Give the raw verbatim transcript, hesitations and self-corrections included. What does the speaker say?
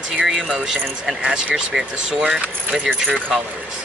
Into your emotions and ask your spirit to soar with your true colors.